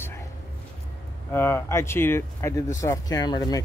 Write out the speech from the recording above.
I cheated. I did this off camera to make